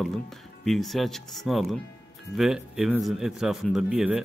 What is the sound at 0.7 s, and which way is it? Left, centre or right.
A man's voice, centre.